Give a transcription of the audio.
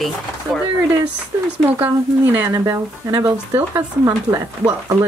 So there it is. There's Mocha and Annabelle. Annabelle still has a month left. Well, a little.